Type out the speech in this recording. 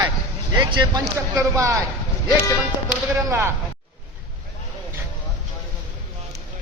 175 रुपये, 175 रुपये.